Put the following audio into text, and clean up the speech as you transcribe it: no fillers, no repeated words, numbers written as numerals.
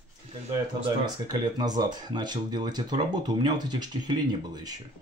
Когда я тогда несколько лет назад начал делать эту работу, у меня вот этих штихелей не было еще.